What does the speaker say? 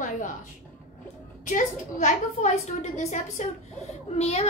My gosh. Just right before I started this episode, me and